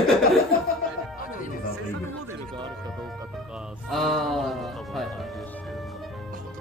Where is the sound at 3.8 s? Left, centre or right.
Centre.